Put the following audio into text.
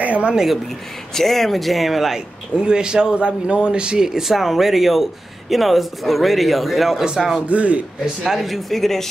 Damn, my nigga be jamming, jamming. Like, when you at shows, I be knowing the shit. It sound radio, you know, it's for radio. It sound good. How did you figure that shit?